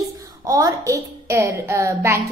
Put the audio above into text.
और एक बैंकिंग।